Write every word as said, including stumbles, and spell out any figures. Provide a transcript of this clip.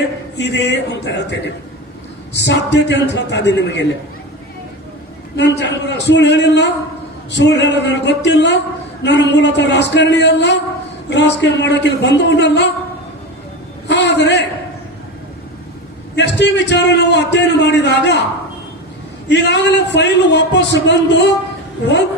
ಇದೆ ಅಂತ ಹೇಳ್ತೇನೆ. ಸಾಧ್ಯತೆ ಅಂತ ಹೇಳ್ತಾ ಇದ್ದೀನಿ ನಿಮಗೆ ಇಲ್ಲಿ. ನಾನು ಜನ್ಮದಾಗ ಸುಳ್ಳು ಹೇಳಿಲ್ಲ, ಸುಳ್ಳು ಹೇಳೋದು ನನಗೆ ಗೊತ್ತಿಲ್ಲ. ನಾನು ಮೂಲತಃ ರಾಜಕಾರಣಿ ಅಲ್ಲ, ರಾಜಕೀಯ ಮಾಡೋಕ್ಕೆ ಬಂದವನಲ್ಲ. ಆದರೆ ಎಷ್ಟೇ ವಿಚಾರ ನಾವು ಅಧ್ಯಯನ ಮಾಡಿದಾಗ ಈಗಾಗಲೇ ಫೈಲ್ ವಾಪಸ್ ಬಂದು ಒಂದು.